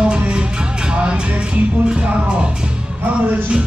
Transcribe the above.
呢，啊，一个基本功吼，他们的基。